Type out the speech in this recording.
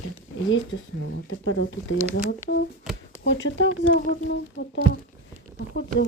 Є основа. Тепер отут я загорну. Хочу так загорну, отак, а хоч загорну.